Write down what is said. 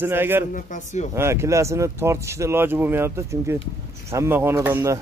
Agar Pasti yo'q. Ha, kilasini tortishni iloji bo'lmayapti, chunki hamma xonadonda.